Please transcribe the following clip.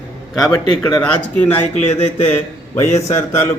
కాబట్టి ఇక్కడ రాజకీయ నాయకులు ఏదైతే వైఎస్ఆర్ తాలూకు.